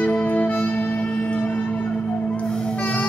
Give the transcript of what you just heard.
(no speech)